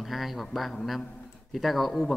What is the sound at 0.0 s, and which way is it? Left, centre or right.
Speech, centre.